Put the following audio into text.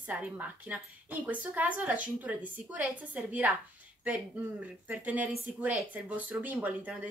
In macchina. In questo caso la cintura di sicurezza servirà per tenere in sicurezza il vostro bimbo all'interno del